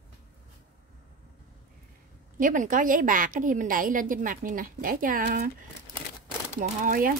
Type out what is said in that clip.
Nếu mình có giấy bạc thì mình đẩy lên trên mặt này nè, để cho mồ hôi á.